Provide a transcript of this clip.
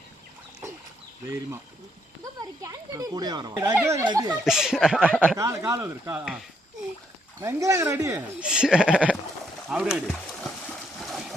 தைரியமா கூடயே வரவா. கால கால வந்துரு, கால. ஆ. எங்க அடி, அப்படியே அடி.